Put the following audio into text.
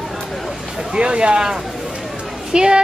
Adelia. Here.